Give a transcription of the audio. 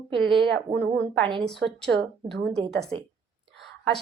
पिळलेल्या ऊन ऊन पाण्याने स्वच्छ धुवून देत असे.